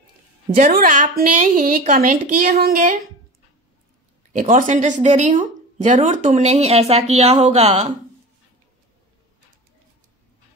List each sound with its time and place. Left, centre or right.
0.6 s a woman's voice: right
4.3 s a woman's voice: right